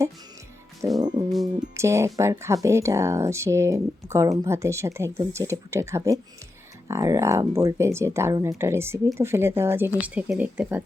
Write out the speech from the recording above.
তো যে একবার খাবে এটা সে গরম ভাতের সাথে একদম চেটেপুটে খাবে আর বলবে যে দারুণ একটা রেসিপি। তো ফেলে দেওয়া জিনিস থেকে দেখতে পাচ্ছি।